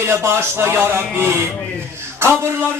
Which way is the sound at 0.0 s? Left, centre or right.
Right.